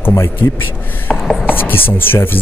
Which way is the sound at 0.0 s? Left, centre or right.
Left.